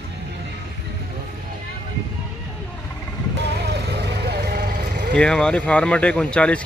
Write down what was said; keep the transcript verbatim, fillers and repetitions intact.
ये हमारी फार्मटेक उनचालीस।